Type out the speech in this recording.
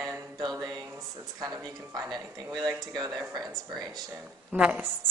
Buildings. It's kind of, you can find anything. We like to go there for inspiration. Nice.